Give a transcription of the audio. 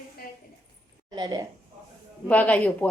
बघा ह्यो.